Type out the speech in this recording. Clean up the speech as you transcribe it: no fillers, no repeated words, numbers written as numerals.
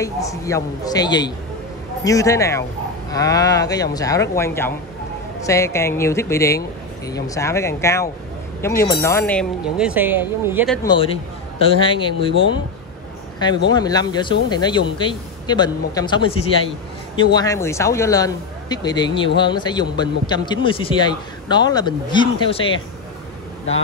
Dòng xe gì như thế nào, cái dòng xả rất quan trọng. Xe càng nhiều thiết bị điện thì dòng xả phải càng cao. Giống như mình nói anh em, những cái xe giống như ZX-10 đi, từ 2014, 2014, 2015 trở xuống thì nó dùng cái bình 160 cca, nhưng qua 2016 trở lên thiết bị điện nhiều hơn nó sẽ dùng bình 190 cca, đó là bình zin theo xe. Đó.